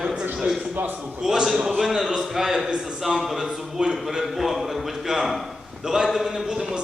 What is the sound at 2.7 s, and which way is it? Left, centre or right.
A man's voice, centre.